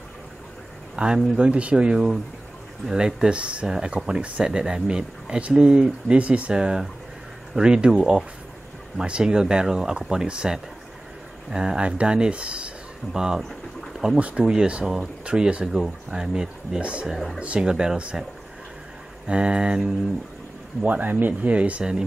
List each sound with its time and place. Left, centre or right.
0.9 s speech: centre
6.5 s speech: centre
14.1 s speech: right
14.4 s speech: centre
17.1 s speech: centre
17.6 s speech: centre
19.2 s speech: right
20.8 s speech: right